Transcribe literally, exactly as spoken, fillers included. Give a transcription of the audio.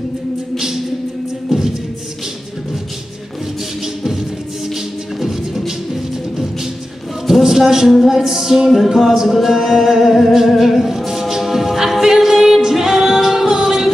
Those flashing lights seem to cause a glare. I feel the adrenaline moving.